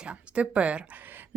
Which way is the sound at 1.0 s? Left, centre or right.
Right.